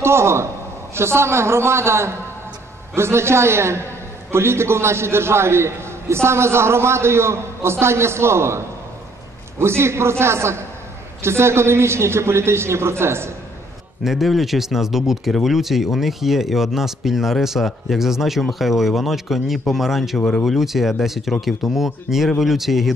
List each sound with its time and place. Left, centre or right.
0.0 s a man's voice: right
14.0 s speech: centre
20.2 s speech: centre
20.4 s speech: centre